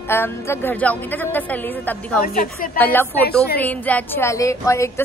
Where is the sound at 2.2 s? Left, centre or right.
Left.